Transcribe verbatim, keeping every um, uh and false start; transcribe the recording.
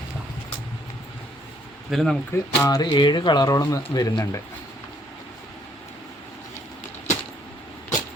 ഇതിൽ നമുക്ക് ആറ് ഏഴ് കളറോളം വരുന്നുണ്ട്.